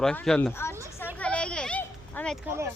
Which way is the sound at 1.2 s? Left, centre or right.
Centre.